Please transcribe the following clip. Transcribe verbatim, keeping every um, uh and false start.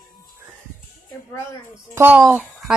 Your brother and sister. Paul.